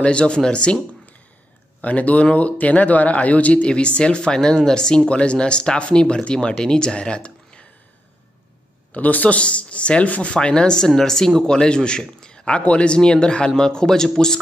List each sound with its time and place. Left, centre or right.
0.0 s speech: left
1.8 s speech: left
3.6 s speech: left
8.9 s speech: left
10.3 s a man's voice: left